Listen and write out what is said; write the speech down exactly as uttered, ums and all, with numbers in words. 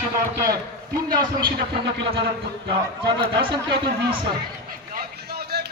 मारतोय. तीन धाव सुरक्षित पूर्ण केलं जातात. जातात. धावसंख्या होते वीस.